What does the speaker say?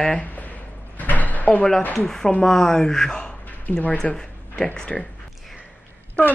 Omelette du fromage, in the words of Dexter.